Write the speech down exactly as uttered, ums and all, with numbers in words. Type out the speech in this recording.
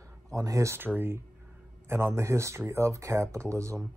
on history and on the history of capitalism.